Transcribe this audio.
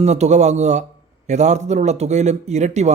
നിന്ന് തുക വാങ്ങുക, യഥാർത്ഥത്തിലുള്ള തുകയിലും ഇരട്ടി.